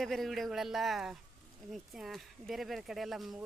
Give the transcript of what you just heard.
ಬೇರೆ ಬೇರೆ ವೀಡಿಯೋಗಳೆಲ್ಲ ಬೇರೆ ಬೇರೆ ಕಡೆ ಎಲ್ಲ.